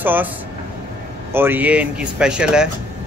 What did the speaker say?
Sauce, और ये इनकी स्पेशल है।